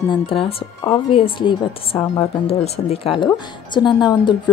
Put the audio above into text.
ನಂತರ so obviously ಇವತ್ತು ಸಾಂಬಾರು ಬಂದು ಅಲಸಂದಿ ಕಾಳು. ಸೊ ನನ್ನ ಒಂದು.